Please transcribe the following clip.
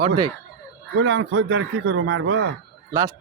অর্ধেক। বলে আমি খরিদ্দার কি করবো, মারবো? লাস্ট।